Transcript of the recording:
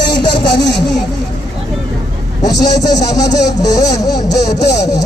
Litre पाणी उचलायचं साबणाचं धोरण जे होतं.